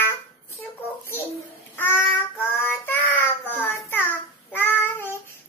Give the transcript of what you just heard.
Sukuki. Akota.